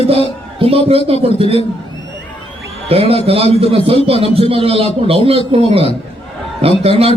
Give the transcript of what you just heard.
ತುಂಬಾ ಪ್ರಯತ್ನ ಪಡ್ತೀನಿ. ಕನ್ನಡ ಕಲಾವಿದರನ್ನ ಸ್ವಲ್ಪ ನಮ್ಮ ಸಿನಿಮಾಗಳಲ್ಲಿ ಹಾಕೊಂಡು ಅವ್ರನ್ನ ಹಾಕೊಂಡು ಹೋಗೋಣ. ನಮ್ಮ ಕರ್ನಾಟಕ.